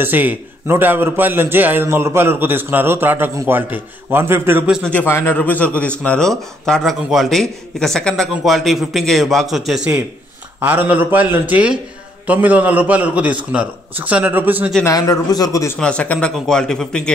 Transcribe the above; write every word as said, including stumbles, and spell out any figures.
వచ్చేసి నూట యాభై రూపాయల నుంచి ఐదు వందల రూపాయల వరకు తీసుకున్నారు థర్డ్ రకం quality. One fifty rupees నుంచి five hundred rupees వరకు తీసుకున్నారు థర్డ్ రకం క్వాలిటీ. ఇక సెకండ్ రకం quality fifteen KG box వచ్చేసి ఆరు వందల రూపాయల నుంచి తొమ్మిది వందల రూపాయల వరకు తీసుకున్నారు. Six hundred rupees నుంచి nine hundred rupees వరకు తీసుకున్నారు సెకండ్ రకం క్వాలిటీ ఫిఫ్టీన్.